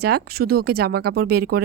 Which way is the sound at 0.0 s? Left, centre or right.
Right.